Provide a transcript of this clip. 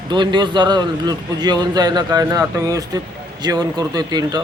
2 दिवस जरा जेवण जायना काय ना, आता व्यवस्थित जेवण करतोय 3 टाइम.